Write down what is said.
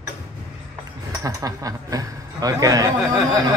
Ok.